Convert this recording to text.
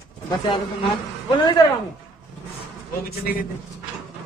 बस यार सामान। वो नहीं इधर रामू। वो भी चले गए थे।